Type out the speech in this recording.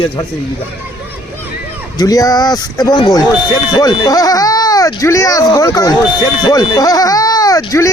Julius এবং গোল, গোল, Julius, goal, goal, goal, Julius.